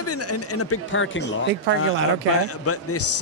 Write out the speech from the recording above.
In a big parking lot. Big parking lot, okay. But this